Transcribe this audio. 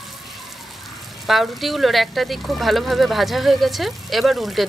পাউরুটিগুলোর একটা দিক খুব ভালোভাবে ভাজা হয়ে গেছে, এবার উল্টে।